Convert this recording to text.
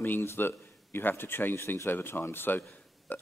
Means that you have to change things over time. So